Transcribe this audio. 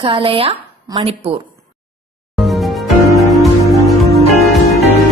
Meghalaya, Manipur.